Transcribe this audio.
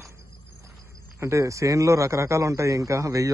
అంటే సేన్లో రకరకాలు ఉంటాయి, ఇంకా 1000.